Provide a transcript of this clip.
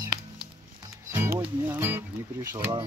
Сегодня не пришла.